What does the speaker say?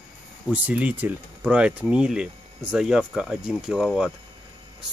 Усилитель Pride Mili, заявка 1 киловатт.